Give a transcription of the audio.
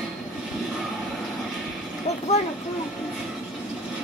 Wait, come on, come on.